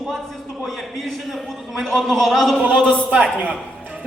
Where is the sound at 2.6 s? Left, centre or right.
Right.